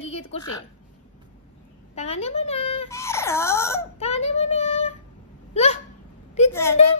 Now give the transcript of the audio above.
Gigit kursi. Tangannya mana? Tangannya mana? Lah, ditendang.